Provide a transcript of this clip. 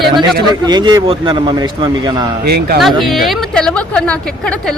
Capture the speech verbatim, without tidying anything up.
Next ఏం చేయబోతున్నారమ్మా మీరు next మీకు ఏమైనా? ఏం కావాలి? నాకు ఏం తెలవక, నాకు ఎక్కడ.